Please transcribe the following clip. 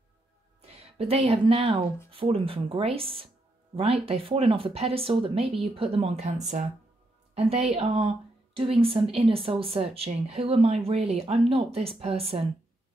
But they have now fallen from grace, right? They've fallen off the pedestal that maybe you put them on, Cancer. And they are doing some inner soul searching. Who am I really? I'm not this person.